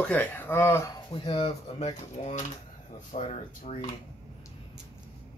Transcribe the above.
Okay, we have a mech at 1 and a fighter at 3.